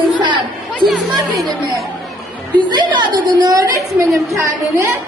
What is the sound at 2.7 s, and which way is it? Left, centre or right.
A woman's voice, right.